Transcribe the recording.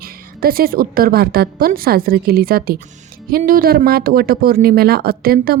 तसेच उत्तर भारतात पण साजरी केली जाते. हिंदू धर्मात वटपौर्णिमेला अत्यंत.